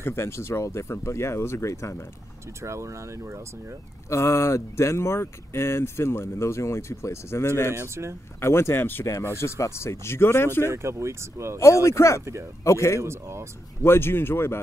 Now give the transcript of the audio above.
Conventions are all different, but yeah, it was a great time, man. Did you travel around anywhere else in Europe? Denmark and Finland, and those are the only two places. And then Did you go to Amsterdam? I went to Amsterdam. I was just about to say, did you go to Amsterdam? Went there a couple weeks. Well, yeah, like a Holy crap! month ago. Okay. Yeah, it was awesome. What did you enjoy about